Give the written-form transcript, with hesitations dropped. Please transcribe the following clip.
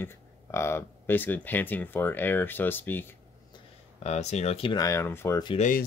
Basically panting for air, so to speak. So, you know, keep an eye on them for a few days.